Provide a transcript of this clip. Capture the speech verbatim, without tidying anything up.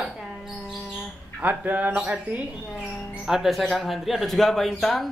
Ada Nok Eti, ada saya Kang Handri, ada juga Mbak Intan.